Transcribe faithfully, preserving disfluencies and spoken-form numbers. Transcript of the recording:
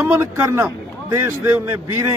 नमन करना देश दे उ'नें वीरें।